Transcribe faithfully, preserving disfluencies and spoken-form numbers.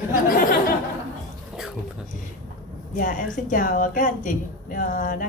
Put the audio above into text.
Dạ, em xin chào các anh chị uh, đang.